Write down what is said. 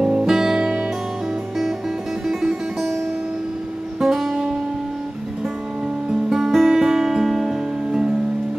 (no speech)